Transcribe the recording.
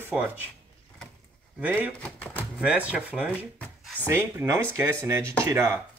Forte. Veio, veste a flange. Sempre, não esquece, né, de tirar.